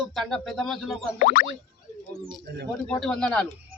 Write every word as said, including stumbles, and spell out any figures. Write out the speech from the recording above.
తండ పెద్ద మనుషులకు అందరికీ కోటి కోటి వందనాలు.